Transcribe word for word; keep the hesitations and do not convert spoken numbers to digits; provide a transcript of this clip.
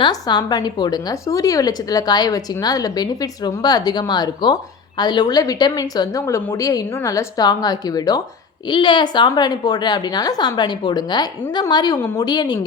சாம்பிராணி போடுங்க. சூரிய வெளிச்சத்தில் காய வச்சிங்கன்னா அதில் பெனிஃபிட்ஸ் ரொம்ப அதிகமாக இருக்கும். அதில் உள்ள விட்டமின்ஸ் வந்து உங்களை முடியை இன்னும் நல்லா ஸ்ட்ராங் ஆக்கி விடும். இல்லை சாம்பிராணி போடுறேன் அப்படின்னாலும் சாம்பிராணி போடுங்க. இந்த மாதிரி உங்கள் முடியை நீங்கள்.